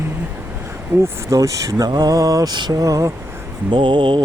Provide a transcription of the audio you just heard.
Ufność nasza w